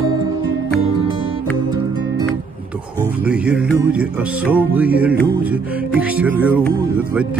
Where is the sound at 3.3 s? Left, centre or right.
Centre.